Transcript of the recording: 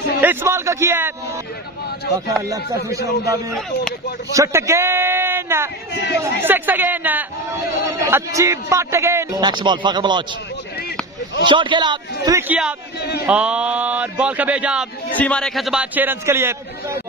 इस बॉल को किया है। Shot again, six again, अच्छी बात again. Next ball Fakhar Baloch, shot खेला, फ्लिक किया और बॉल का भेजा सीमा रेखा से बाहर 6 रन के लिए।